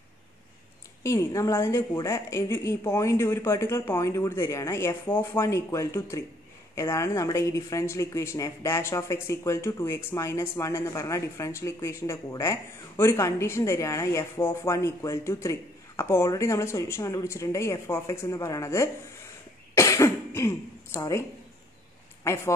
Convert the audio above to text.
ഇനി നമ്മൾ അതിന്റെ കൂടെ ഒരു പെർട്ടിക്കുലർ പോയിന്റ് കൂടി തരികയാണ്, f of one equal to three. ഏതാണ് നമ്മുടെ ഈ differential equation f dash of x equal to two x minus one എന്ന് പറഞ്ഞ ഡിഫറൻഷ്യൽ ഇക്വേഷന്റെ കൂടെ ഒരു കണ്ടീഷൻ തരികയാണ്, f of one equal to three. അപ്പോൾ ഓൾറെഡി നമ്മൾ സൊല്യൂഷൻ കണ്ടുപിടിച്ചിട്ടുണ്ട്. F of X എന്ന് പറയുന്നത്, സോറി, എഫ്.